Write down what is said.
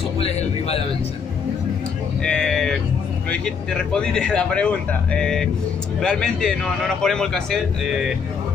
¿Cuál es el rival a vencer? Lo dijiste, te respondiste a la pregunta. Realmente no nos ponemos el cassette.